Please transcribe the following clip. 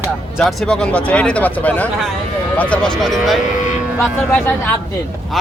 Jersey বকন বাচ্চা, এটাই তো বাচ্চা ভাই না? হ্যাঁ। বাচ্চার বয়স কতদিন ভাই? বাচ্চার বয়স আজ 8 দিন।